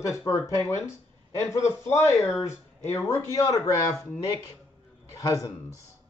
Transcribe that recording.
Pittsburgh Penguins. And for the Flyers, a rookie autograph, Nick Cousins.